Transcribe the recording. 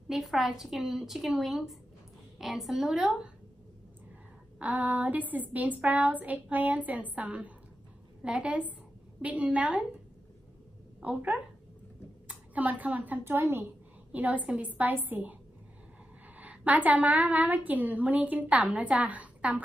Deep fried chicken wings and some noodle. This is bean sprouts, eggplants, and some lettuce, beaten melon, okra. Come on, come on, come join me. You know it's gonna be spicy. มาจ้ามา มา มากินมื้อนี้กินตำนะจ๊ะตำ.